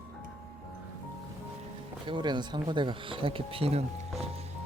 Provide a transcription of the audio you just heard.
겨울에는 상고대가 하얗게 피는.